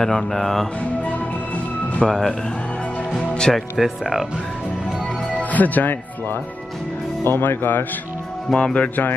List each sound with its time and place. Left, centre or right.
0.0 s speech: centre
2.0 s speech: centre
3.5 s speech: centre
5.4 s speech: left
8.5 s speech: left